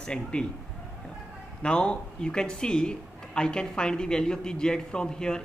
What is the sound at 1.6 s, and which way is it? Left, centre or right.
Speech, centre.